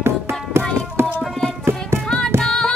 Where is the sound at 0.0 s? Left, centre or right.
Right.